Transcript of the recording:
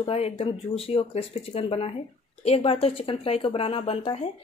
चुका है, एकदम जूसी और क्रिस्पी चिकन बना है। एक बार तो चिकन फ्राई को बनाना बनता है।